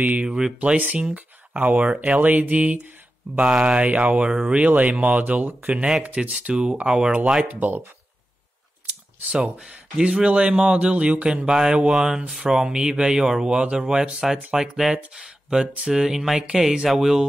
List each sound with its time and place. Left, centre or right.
0.2 s a man's voice: centre; by 5.8 s right
6.4 s a man's voice: centre
7.4 s speech: right
9.2 s a man's voice: centre
11.4 s speech: centre